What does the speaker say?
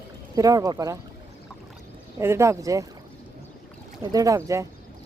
ಪಿರಾಡ್ ಪಾಪರ ಎದುಡಾಬ್ಜೆ ಎದುಡಾಬ್ಜೆ.